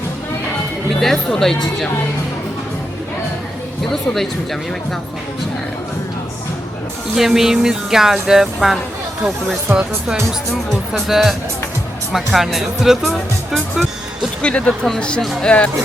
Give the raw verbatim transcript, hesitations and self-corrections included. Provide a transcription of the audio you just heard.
Bir de soda içeceğim. Ya da soda içmeyeceğim. Yemekten sonra bir şeyler yapacağım. Yemeğimiz geldi. Ben tavuklu bir salata söylemiştim. Buse de makarnaya sırada. Utku'yla da tanışın. Ee,